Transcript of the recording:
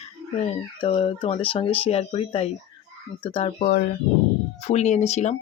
হ্যাঁ, তো তোমাদের সঙ্গে শেয়ার করি তাই। তো তারপর ফুল নিয়ে এনেছিলাম।